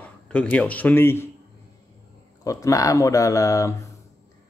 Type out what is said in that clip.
Thương hiệu Sony, có mã model là.